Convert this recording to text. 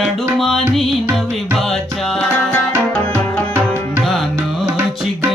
ډومانی نوی باچا. دانو چې.